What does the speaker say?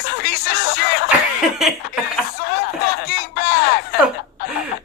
Piece of shit cake. It is so fucking bad.